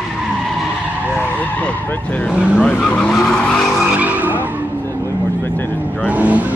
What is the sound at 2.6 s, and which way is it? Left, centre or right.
Speech, centre.